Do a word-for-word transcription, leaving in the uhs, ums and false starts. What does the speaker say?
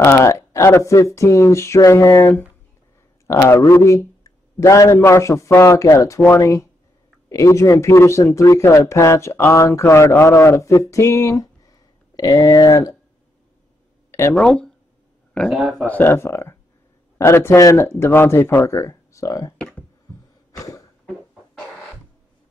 Uh, out of fifteen, Strahan, uh, Ruby. Diamond Marshall Faulk out of twenty. Adrian Peterson, three-color patch on card auto out of fifteen. And Emerald? Right? Sapphire. Sapphire. Out of ten, DeVante Parker. Sorry.